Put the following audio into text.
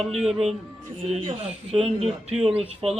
Ayarlıyorum, söndürtüyoruz falan.